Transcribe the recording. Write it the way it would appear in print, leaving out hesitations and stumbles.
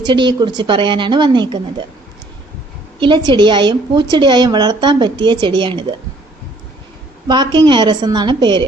ചെടിയെക്കുറിച്ച് പറയാനാണ് വന്നേക്കുന്നത്. ഇലച്ചെടിയായും പൂച്ചെടിയായും വളർത്താൻ പറ്റിയ ചെടിയാണിത്. വാക്കിംഗ് ഐറിസ് എന്നാണ് പേര്.